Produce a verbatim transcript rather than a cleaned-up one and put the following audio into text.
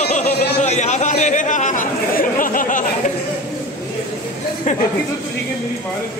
यार बाकी तो ठीक है, मेरी माँ ने।